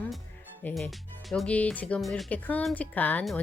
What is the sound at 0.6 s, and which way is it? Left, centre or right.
Speech, centre.